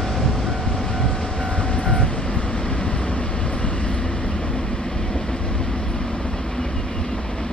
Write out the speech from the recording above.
(no speech)